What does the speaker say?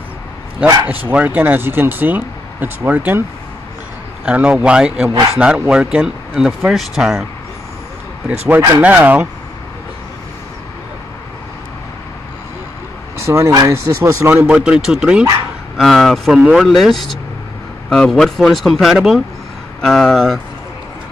Yep, it's working. As you can see, it's working. I don't know why it was not working in the first time, but it's working now. So anyways, this was LonelyBoy323. For more lists of what phone is compatible,